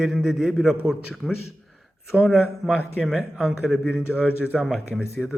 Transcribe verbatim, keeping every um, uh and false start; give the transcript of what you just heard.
Yerinde diye bir rapor çıkmış. Sonra mahkeme, Ankara birinci Ağır Ceza Mahkemesi ya da